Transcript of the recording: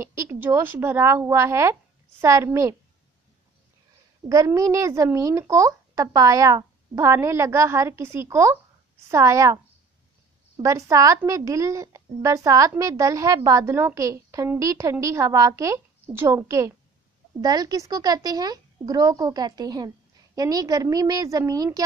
एक जोश भरा हुआ है सर में। गर्मी ने ज़मीन को तपाया, भाने लगा हर किसी को साया। बरसात में दल है बादलों के, ठंडी ठंडी हवा के झोंके। दल किसको कहते हैं? ग्रोह को कहते हैं। यानी गर्मी में ज़मीन क्या